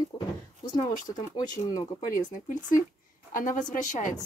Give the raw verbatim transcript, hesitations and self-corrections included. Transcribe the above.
Узнала, что там очень много полезной пыльцы. Она возвращается.